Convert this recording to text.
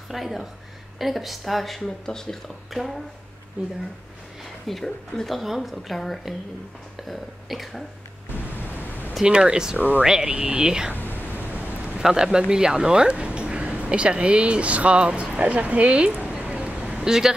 Vrijdag. En ik heb stage. Mijn tas ligt al klaar. Niet daar. Hier. Mijn tas hangt al klaar. En ik ga. Dinner is ready. Ik ga het app met Miliano hoor. Ik zeg: hey schat. Hij zegt: hey. Dus ik zeg: